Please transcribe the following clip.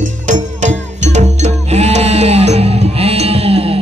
(no speech)